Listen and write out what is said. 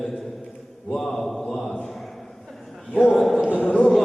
Вау, клас! Я фотографував.